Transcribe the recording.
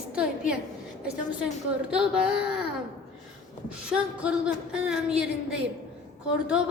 Estoy bien. Estamos en Cordoba. Şu an Cordoba'nın en önemli yerindeyim. Cordoba.